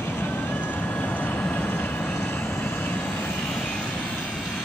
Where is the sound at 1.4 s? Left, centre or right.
Left.